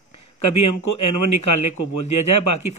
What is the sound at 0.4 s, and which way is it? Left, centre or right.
A man's voice, left.